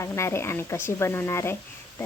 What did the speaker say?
लागणार आहे आणि कशी बनवणार आहे. तर.